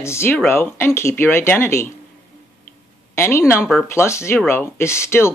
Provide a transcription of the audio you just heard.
0 and keep your identity. Any number plus 0 is still